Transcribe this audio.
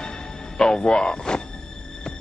Au revoir.